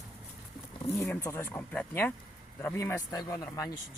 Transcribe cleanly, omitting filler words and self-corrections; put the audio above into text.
Nie wiem, co to jest kompletnie. Zrobimy z tego normalnie.